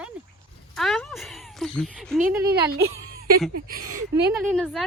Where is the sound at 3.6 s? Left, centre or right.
Right.